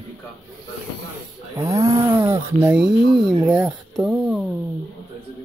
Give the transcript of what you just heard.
אך, נעים, ריח טוב.